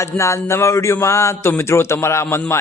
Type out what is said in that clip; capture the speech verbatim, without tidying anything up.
આજના નવા વિડીયોમાં. તો મિત્રો, તમારા મનમાં